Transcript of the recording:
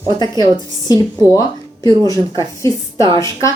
Отаке от в Сільпо, піроженка фісташка.